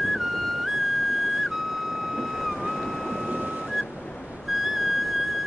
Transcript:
(no speech)